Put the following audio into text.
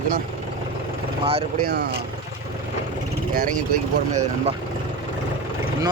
மறுபடியும் இறங்கி தூக்கி போட முடியாது நண்பா. இன்னும்.